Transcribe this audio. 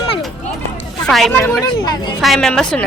Five members ఉన్నారు.